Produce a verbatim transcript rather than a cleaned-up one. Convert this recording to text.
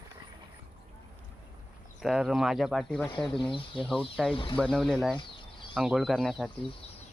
तर माझ्या पाठी बघताय तुम्ही, हे हौद टाईप बनवलेलं आहे आंघोळ करण्यासाठी.